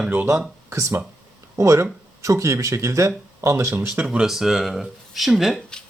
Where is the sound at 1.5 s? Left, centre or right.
Right.